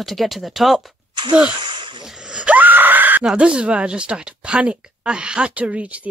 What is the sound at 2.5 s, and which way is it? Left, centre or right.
Screaming, right.